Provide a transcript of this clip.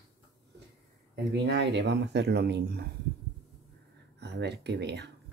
El vinagre, vamos a hacer lo mismo. A ver qué vea.